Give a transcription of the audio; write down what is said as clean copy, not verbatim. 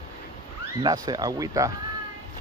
Nace agüita.